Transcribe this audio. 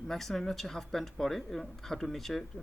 Maximum হচ্ছে half pant পরে এবং হাঁটুর নিচে।